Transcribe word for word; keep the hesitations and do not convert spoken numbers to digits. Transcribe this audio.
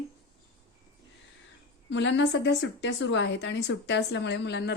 मुलांना सध्या सुट्ट्या सुरू आहेत आणि सुट्ट्या असल्यामुळे मुलांना.